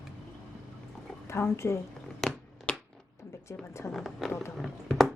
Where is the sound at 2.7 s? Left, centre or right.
Centre.